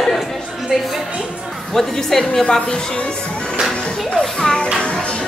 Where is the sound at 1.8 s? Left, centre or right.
Centre.